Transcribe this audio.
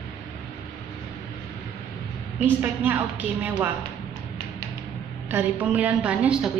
Ini speknya oke, mewah. Dari pemilihan bahannya sudah.